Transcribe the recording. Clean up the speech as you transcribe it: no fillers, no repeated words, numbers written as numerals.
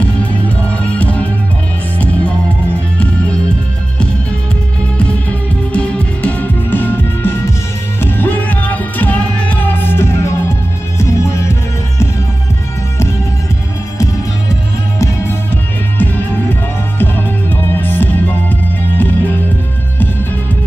Well, I got lost along the way. Well, I got lost along the way. Well, I got lost along the way.